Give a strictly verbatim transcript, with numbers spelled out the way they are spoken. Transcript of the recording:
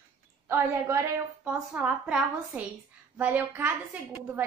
Olha, agora eu posso falar pra vocês. Valeu cada segundo, valeu.